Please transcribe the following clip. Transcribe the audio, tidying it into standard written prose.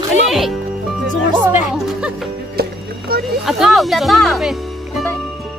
Ani. George pe. Atu ta ta.